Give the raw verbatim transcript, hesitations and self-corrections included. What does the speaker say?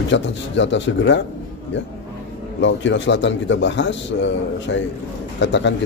Gencatan senjata segera, ya. Laut Cina Selatan kita bahas, eh, saya katakan.